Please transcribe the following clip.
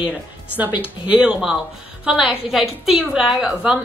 Snap ik helemaal. Vandaag ga ik 10 vragen van